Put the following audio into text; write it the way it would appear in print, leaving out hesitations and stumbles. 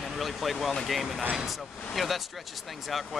And really played well in the game tonight. And so, you know, that stretches things out quite.